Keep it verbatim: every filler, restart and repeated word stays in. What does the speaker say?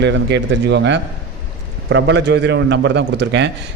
இருந்து கேட்டு தெரிஞ்சுக்கோங்க. பிரபல ஜோதிடர் நம்பர் தான் கொடுத்துருக்கேன்.